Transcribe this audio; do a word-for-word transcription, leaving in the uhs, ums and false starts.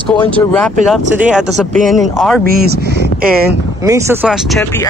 Going to wrap it up today at this abandoned Arby's in Mesa slash Tempe.